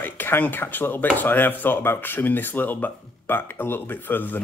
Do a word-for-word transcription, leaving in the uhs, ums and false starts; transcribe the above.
It can catch a little bit, so I have thought about trimming this little bit back a little bit further than